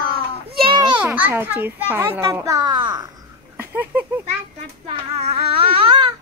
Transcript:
好，中秋節快樂！